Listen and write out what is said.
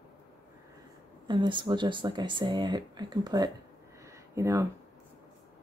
And this will just, like I say, I can put, you know,